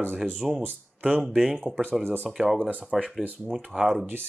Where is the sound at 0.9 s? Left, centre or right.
Right.